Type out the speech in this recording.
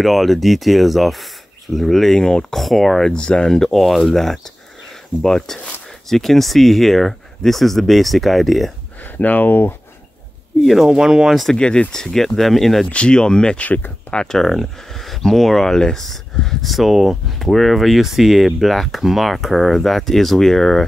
All the details of laying out cords and all that, but as you can see here, this is the basic idea. Now, you know, one wants to get them in a geometric pattern, more or less. So wherever you see a black marker, that is where